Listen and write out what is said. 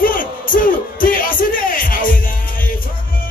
1, 2, 3, I see there. I will.